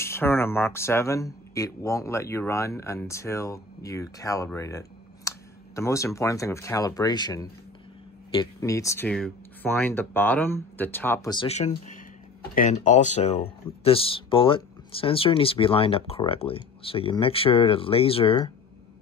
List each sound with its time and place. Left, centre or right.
0.0 s speech: centre